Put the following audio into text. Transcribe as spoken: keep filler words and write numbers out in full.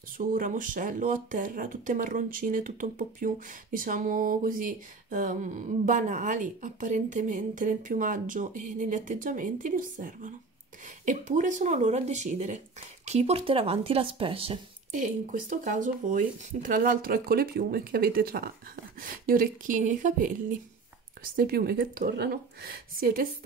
Su un ramoscello o a terra, tutte marroncine, tutto un po' più, diciamo così, ehm, banali apparentemente nel piumaggio e negli atteggiamenti, li osservano. Eppure sono loro a decidere chi porterà avanti la specie. E in questo caso voi, tra l'altro, ecco le piume che avete tra gli orecchini e i capelli, queste piume che tornano, siete stati.